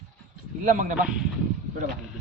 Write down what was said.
ಇಲ್ಲ ಮಗನೇ, ಬಾ, ಬೇಡ ಬಾ.